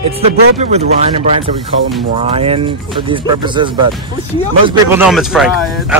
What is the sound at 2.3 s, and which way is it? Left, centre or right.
Speech, centre.